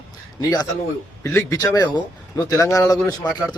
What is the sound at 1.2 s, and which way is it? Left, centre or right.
Speech, left.